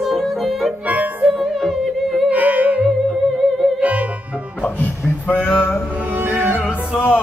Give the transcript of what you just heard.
Aşk bitmeyen bir.